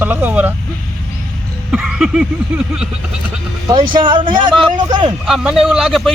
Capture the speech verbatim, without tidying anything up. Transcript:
તો લગો વરા. પૈસા હારું નહીં આ મહિનો કરે ને. આ મને એવું લાગે.